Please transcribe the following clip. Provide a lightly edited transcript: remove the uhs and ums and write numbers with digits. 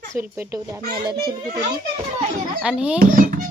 चूल पेटवली आम्ही आल्या, चूल पेटवली आणि.